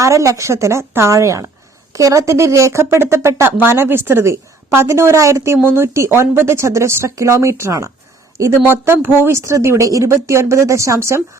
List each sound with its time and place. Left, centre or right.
0.0 s speech: right
8.6 s speech: right